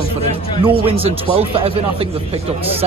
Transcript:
No wins in 12 for Everton. I think they've picked up